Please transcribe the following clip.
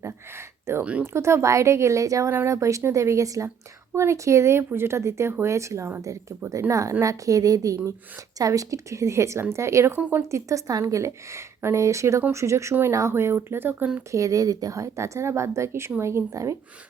তো কোথাও বাইরে গেলে, যেমন আমরা বৈষ্ণোদেবী গেছিলাম, ওখানে খেয়ে দেয়ে পুজোটা দিতে হয়েছিল আমাদেরকে বোধহয়। না না, খেয়ে দেয়ে দিইনি, চা বিস্কিট খেয়ে দিয়েছিলাম। যা এরকম কোনো তীর্থস্থান গেলে মানে সেরকম সুযোগ সময় না হয়ে উঠলে তখন খেয়ে দেয়ে দিতে হয়। তাছাড়া বাদবাকি সময় কিন্তু আমি।